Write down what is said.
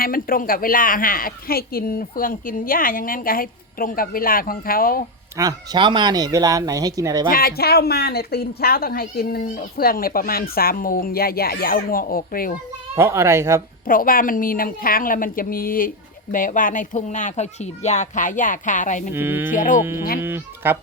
ให้มันตรงกับเวลาหาให้กินเฟืองกินหญ้าอย่างนั้นก็ให้ตรงกับเวลาของเขา อ่ะเช้ามาเนี่ยเวลาไหนให้กินอะไรบ้าง เช้ามาเนี่ยตื่นเช้าต้องให้กินเฟืองในประมาณ3 โมงอย่าเอางัวออกเร็ว เพราะอะไรครับ เพราะว่ามันมีน้ำค้างแล้วมันจะมีแบบว่าในทุ่งนาเขาฉีดยาขายยาคาอะไรมันจะมีเชื้อโรคอย่างนั้น ครับ